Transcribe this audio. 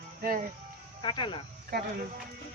হ্যাঁ। কাটানা। কাটানো।